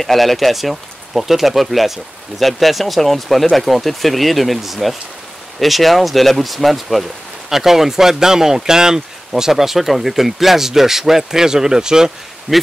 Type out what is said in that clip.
À la location pour toute la population. Les habitations seront disponibles à compter de février 2019, échéance de l'aboutissement du projet. Encore une fois, dans Montcalm, on s'aperçoit qu'on est une place de choix, très heureux de ça. Mais